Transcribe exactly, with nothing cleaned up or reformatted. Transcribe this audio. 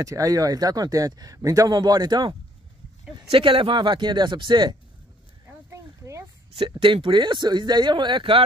Aí, ó, ele tá contente. Então vamos embora, então? Você quer levar uma vaquinha dessa pra você? Ela tem preço? Cê, tem preço? Isso daí é caro.